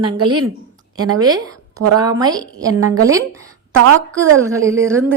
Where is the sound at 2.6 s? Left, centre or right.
Right.